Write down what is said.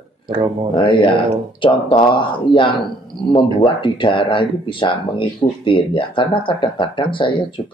Nah, ya, contoh yang membuat di daerah ini bisa mengikuti ya, karena kadang-kadang saya juga.